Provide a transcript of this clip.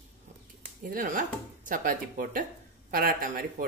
Okay, இதில் நம்ம சப்பாத்தி போட்டு பராட்டா மாதிரி போட்டு.